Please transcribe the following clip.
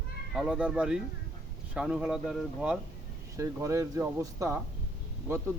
হাওলাদার বাড়ি, শানু হাওলাদারের ঘর, সেই ঘরের যে অবস্থা গত।